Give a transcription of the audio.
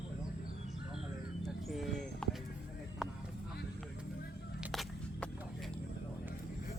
โอเค